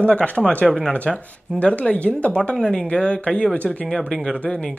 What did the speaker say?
இருந்தால் கஷ்டமாச்சு அப்படின்னு நினச்சேன். இந்த இடத்துல எந்த பட்டனில் நீங்கள் கையை வச்சிருக்கீங்க அப்படிங்கிறது நீங்கள்